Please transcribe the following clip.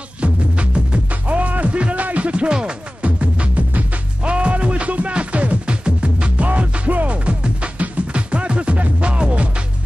I want to see the lighter crew. All the whistle massive. Ons crew. Time to step forward.